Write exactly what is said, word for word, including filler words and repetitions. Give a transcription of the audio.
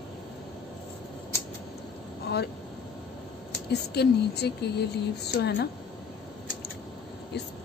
और इसके नीचे के ये लीव्स जो है ना, इस।